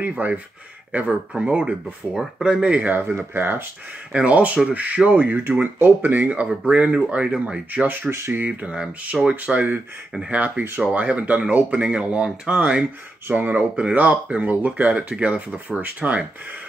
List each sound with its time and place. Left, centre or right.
0.2 s speech: right
1.3 s speech: centre
2.8 s speech: right
4.1 s speech: right
10.1 s speech: centre